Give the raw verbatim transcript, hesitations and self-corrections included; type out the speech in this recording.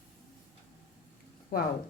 Wow.